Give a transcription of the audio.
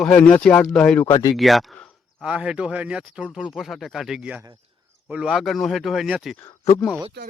હે ત્યાંથી 8-10 હેરું કાઢી ગયા. આ હેઠો હે ત્યાંથી થોડું થોડું પસાટે કાઢી ગયા હે. ઓલું આગળનો હેઠો હે ત્યાંથી ટૂંકમાં વચારે.